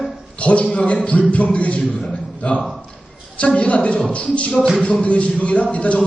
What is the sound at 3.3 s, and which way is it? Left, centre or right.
A man's voice, left.